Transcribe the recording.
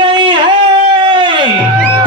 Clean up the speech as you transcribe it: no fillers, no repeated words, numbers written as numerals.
गई है।